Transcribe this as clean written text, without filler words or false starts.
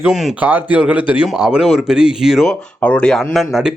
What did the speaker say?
கார்த்தி அவர்களே தெரியும், அவரே ஒரு பெரிய ஹீரோ. அவருடைய அண்ணன் நடிப்பு.